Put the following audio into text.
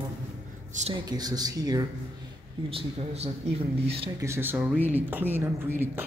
Staircases here. You can see, guys, that even these staircases are really clean and really.